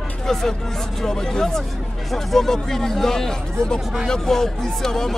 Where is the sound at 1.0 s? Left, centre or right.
Centre.